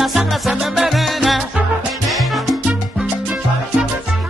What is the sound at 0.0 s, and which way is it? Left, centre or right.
Music, centre.